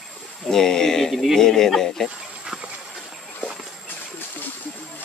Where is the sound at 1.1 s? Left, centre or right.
Centre.